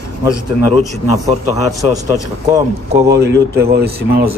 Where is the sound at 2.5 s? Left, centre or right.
Centre.